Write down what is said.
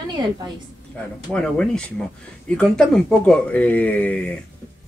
Y del país. Claro. Bueno, buenísimo. Y contame un poco.